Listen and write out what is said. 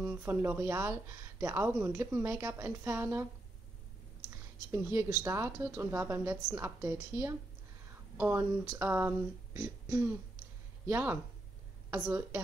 Von L'Oreal, der Augen- und Lippen-Make-up-Entferner. Ich bin hier gestartet und war beim letzten Update hier. Und ja, also er